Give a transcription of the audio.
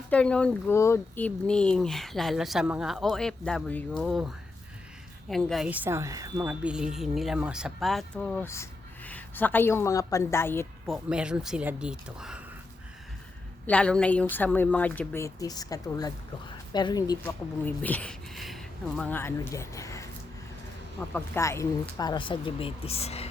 Afternoon, good evening, lalo sa mga OFW. Yan guys, sa mga bilihin nila, mga sapatos. Saka yung mga pandiet po, meron sila dito. Lalo na yung sa may mga diabetes katulad ko. Pero hindi po ako bumibili ng mga ano dyan. Mga pagkain para sa diabetes.